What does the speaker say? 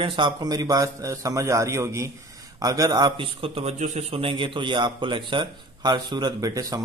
आपको मेरी बात समझ आ रही होगी। अगर आप इसको तवज्जो से सुनेंगे तो ये आपको लेक्चर हर सूरत बेटे समझ।